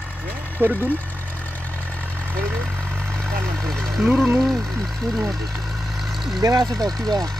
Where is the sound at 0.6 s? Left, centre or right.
Right.